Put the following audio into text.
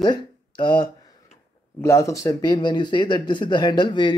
a glass of champagne. When you say that this is the handle where